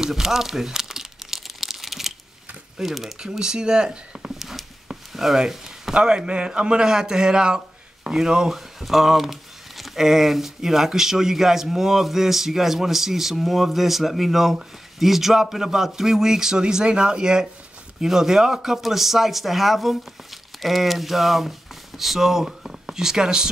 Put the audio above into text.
Are popping. Wait a minute, can we see that? All right, man, I'm gonna have to head out, you know, and you know, I could show you guys more of this. You guys want to see some more of this, let me know. These drop in about 3 weeks, so these ain't out yet. You know, there are a couple of sites that have them, and so just gotta